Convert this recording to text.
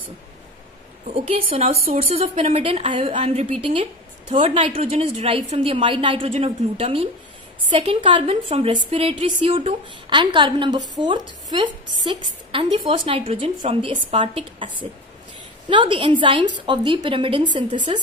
Okay, so now sources of pyrimidine, I am repeating it. Third nitrogen is derived from the amide nitrogen of glutamine. Second carbon from respiratory CO2, and carbon number 4th, 5th, 6th and the first nitrogen from the aspartic acid. Now the enzymes of the pyrimidine synthesis.